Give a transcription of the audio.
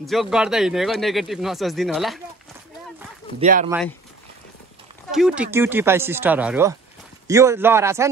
Joke गर्दै हिँडेको, negative नसोचिदिनु होला। They are my cutie cutie pie सिस्टरहरू हो। यो लहरा छ।